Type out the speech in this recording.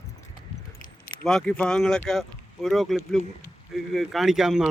ബാക്കി ഭാഗങ്ങളൊക്കെ ഓരോ ക്ലിപ്പിലും കാണിക്കാവുന്നതാണ്.